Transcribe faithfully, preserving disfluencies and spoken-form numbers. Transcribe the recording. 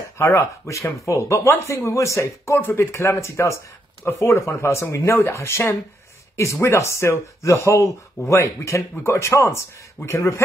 Hara which can befall. But one thing we would say, if God forbid calamity does fall upon a person, we know that Hashem is with us still the whole way. We can, we've got a chance. We can repent.